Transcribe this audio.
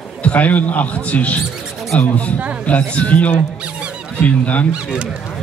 83 auf Platz 4. Vielen Dank.